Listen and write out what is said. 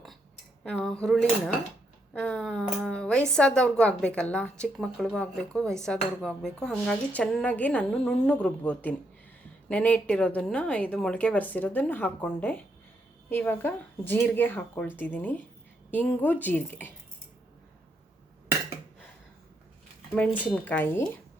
ಹುರುಳಿನ ವಯಸ್ಸಾದವ್ರಿಗೂ ಆಗಬೇಕಲ್ಲ, ಚಿಕ್ಕ ಮಕ್ಳಿಗೂ ಆಗಬೇಕು, ವಯಸ್ಸಾದವ್ರಿಗೂ ಆಗಬೇಕು. ಹಾಗಾಗಿ ಚೆನ್ನಾಗಿ ನಾನು ನುಣ್ಣಗೆ ರುಬ್ಕೋತೀನಿ. ನೆನೆ ಇಟ್ಟಿರೋದನ್ನು, ಇದು ಮೊಳಕೆ ಬರೆಸಿರೋದನ್ನು ಹಾಕ್ಕೊಂಡೆ. ಇವಾಗ ಜೀರಿಗೆ ಹಾಕ್ಕೊಳ್ತಿದ್ದೀನಿ, ಇಂಗು, ಜೀರಿಗೆ, ಮೆಣಸಿನ್ಕಾಯಿ.